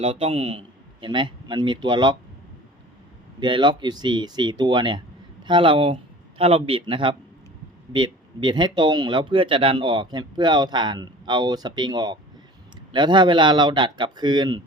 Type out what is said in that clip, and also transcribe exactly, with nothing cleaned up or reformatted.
เราต้องเห็นไหมมันมีตัวล็อก เดือยล็อกอยู่สี่สี่ตัวเนี่ย ถ้าเราถ้าเราบิดนะครับ บิดบิดให้ตรงแล้วเพื่อจะดันออกเพื่อเอาถ่านเอาสปริงออก แล้วถ้าเวลาเราดัดกลับคืน